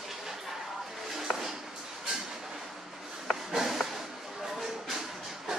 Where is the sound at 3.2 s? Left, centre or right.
Centre.